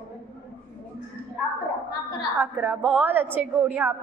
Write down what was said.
11. बहुत अच्छे, गुड। यहाँ।